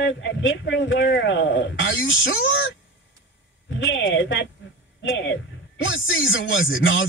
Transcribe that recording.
A Different World. Are you sure? Yes. Yes. What season was it? No, I'm